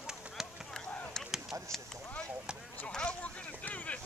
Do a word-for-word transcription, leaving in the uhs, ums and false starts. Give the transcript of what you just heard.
I just said don't talk. So how we're gonna do this?